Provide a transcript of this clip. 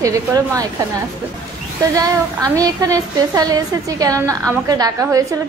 করে মা এখানে আসতো। তো যাই হোক, আমি এখানে স্পেশাল এসেছি কেননা আমাকে ডাকা হয়েছিল।